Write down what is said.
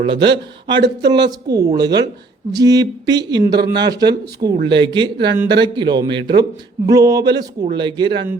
ഉള്ളത്. അടുത്തുള്ള സ്കൂളുകൾ GP international സ്കൂളിലേക്ക് 2.5 കിലോമീറ്ററും ഗ്ലോബൽ സ്കൂളിലേക്ക് 2.